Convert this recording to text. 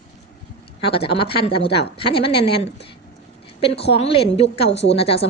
เฮาก็จะเอามาพันจ้ะหมู่เจ้า พันให้มันแน่นๆ เป็นของเล่นยุค 90 นะเจ้า